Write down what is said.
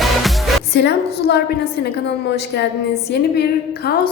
Selam kuzular, ben Asena, kanalıma hoş geldiniz. Yeni bir Kaos.